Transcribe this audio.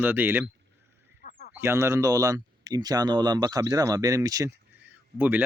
Değilim. Yanlarında olan, imkanı olan bakabilir ama benim için bu bile.